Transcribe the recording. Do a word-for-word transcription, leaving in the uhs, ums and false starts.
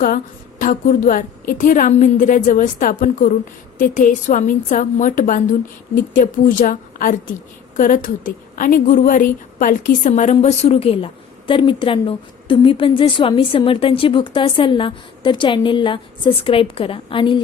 का ठाकूरद्वार येथे राम मंदिराजवळ स्थापन करून तेथे स्वामींचा मठ बांधून नित्यपूजा आरती करत होते आणि गुरुवारी पालखी समारंभ सुरू केला. तर मित्रांनो, तुम्ही पण जर स्वामी समर्थांचे भक्त असाल ना, तर चॅनेलला सबस्क्राईब करा आणि.